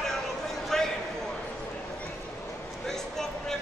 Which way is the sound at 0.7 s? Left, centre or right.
Centre.